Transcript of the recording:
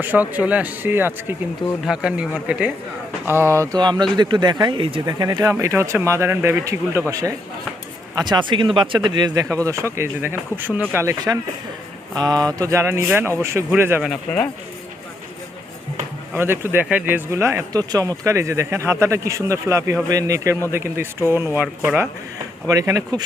দর্শক, চলে আসছি আজকে কিন্তু ঢাকার নিউ মার্কেটে। তো আমরা যদি একটু দেখাই, এই যে দেখেন, এটা এটা হচ্ছে মাদার অ্যান্ড বেবির ঠিক উল্টো পাশে। আচ্ছা, আজকে কিন্তু বাচ্চাদের ড্রেস দেখাবো দর্শক। এই যে দেখেন, খুব সুন্দর কালেকশন। তো যারা নেবেন অবশ্যই ঘুরে যাবেন আপনারা। আমাদের একটু দেখাই ড্রেসগুলো, এত চমৎকার। এই যে দেখেন, হাতাটা কি সুন্দর ফ্লাফি হবে, নেকের মধ্যে কিন্তু স্টোন ওয়ার্ক করা। আবার এখানে খুব